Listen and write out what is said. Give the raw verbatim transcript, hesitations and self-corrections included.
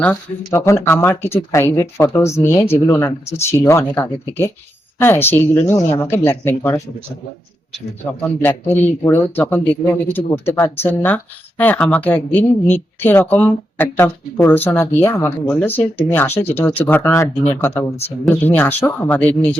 না, তখন আমার কিছু প্রাইভেট ফটোজ নিয়ে, যেগুলো ওনার কাছে ছিল অনেক আগে থেকে, হ্যাঁ, সেইগুলো নিয়ে উনি আমাকে ব্ল্যাকমেল করা শুরু করলেন। যখন ব্ল্যাকমেল করেও যখন দেখলো উনি কিছু করতে পারছেন না, হ্যাঁ, আমাকে একদিন মিথ্যে রকম একটা প্ররোচনা দিয়ে আমাকে বললো যে তুমি আসো, যেটা হচ্ছে ঘটনার দিনের কথা বলছি আমি, তুমি আসো আমাদের নিজ।